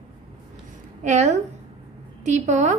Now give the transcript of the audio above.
L T power.